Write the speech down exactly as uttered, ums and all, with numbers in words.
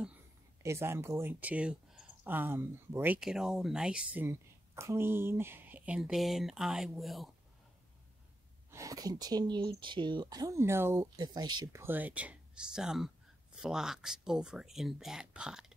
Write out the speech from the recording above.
Is I'm going to um, rake it all nice and clean, and then I will continue to, I don't know if I should put some phlox over in that pot.